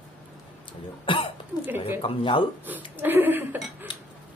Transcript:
ၵမ်းယႂ်ႇ။